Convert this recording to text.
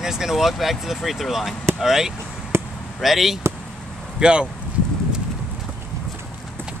Is gonna walk back to the free throw line. All right? Ready? Go.